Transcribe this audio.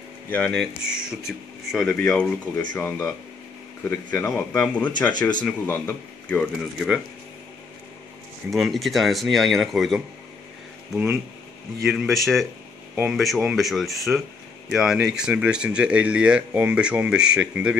Yani şu tip şöyle bir yavruluk oluyor, şu anda kırık falan ama ben bunun çerçevesini kullandım gördüğünüz gibi. Bunun iki tanesini yan yana koydum. Bunun 25'e 15'e 15 ölçüsü. Yani ikisini birleştirince 50'ye 15 15 şeklinde.